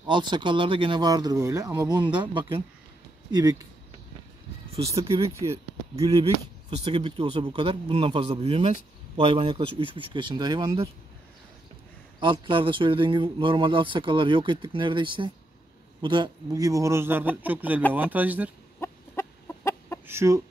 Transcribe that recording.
Alt sakallarda gene vardır böyle ama bunda bakın ibik, fıstık ibik, gül ibik, fıstık ibik de olsa bu kadar. Bundan fazla büyümez. Bu hayvan yaklaşık 3,5 yaşında hayvandır. Altlarda söylediğim gibi normalde alt sakalları yok ettik neredeyse. Bu da bu gibi horozlarda çok güzel bir avantajdır. Şu